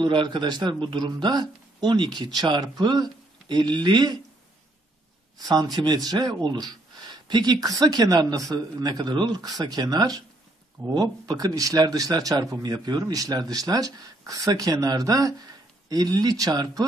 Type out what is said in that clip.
Olur arkadaşlar bu durumda? 12 çarpı 50 santimetre olur. Peki kısa kenar nasıl, ne kadar olur? Kısa kenar, hop, bakın içler dışlar çarpımı yapıyorum. İçler dışlar. Kısa kenarda 50 çarpı